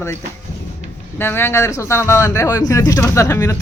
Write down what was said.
ಐತೆ. ನಮ್ಗೆ ಹೆಂಗಾದ್ರೆ ಸುಲ್ತಾನ ಅದಾವನ್ರಿ, ಹೋಗಿ ಮೀನು ತಿಟ್ಟು ಬರ್ತಾರ ಮೀನು.